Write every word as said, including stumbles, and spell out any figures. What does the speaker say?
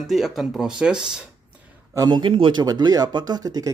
Nanti akan proses. Uh, mungkin gue coba dulu ya, apakah ketika